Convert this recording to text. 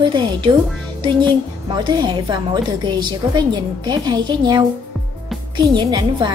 Với thế hệ trước. Tuy nhiên, mỗi thế hệ và mỗi thời kỳ sẽ có cái nhìn khác hay khác nhau. Khi những hình ảnh và